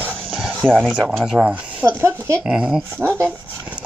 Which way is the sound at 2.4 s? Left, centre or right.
Centre.